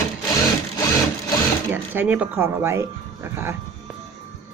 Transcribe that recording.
เนี่ยใช้เนี่ยประคองเอาไว้นะคะ